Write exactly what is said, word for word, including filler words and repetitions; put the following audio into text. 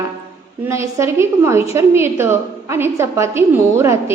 नैसर्गिक मॉइश्चर मिळतं आणि चपाती मऊ राहते.